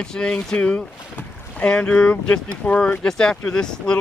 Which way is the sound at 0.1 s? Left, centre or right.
Centre.